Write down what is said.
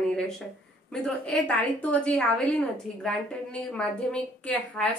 રહેશે. મિત્રો, એ તારીખ તો હજી આવેલી નથી ગ્રાન્ટેડની માધ્યમિક કે હાયર.